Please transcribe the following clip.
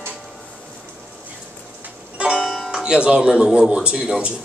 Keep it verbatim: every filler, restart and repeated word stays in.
You guys all remember World War Two, don't you?